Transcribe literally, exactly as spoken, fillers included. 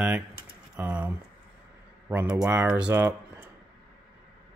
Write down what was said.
Um, run the wires up.